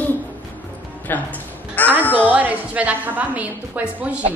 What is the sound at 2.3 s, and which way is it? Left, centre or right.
A woman's voice, centre.